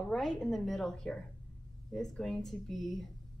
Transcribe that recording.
Right in the middle here is going to be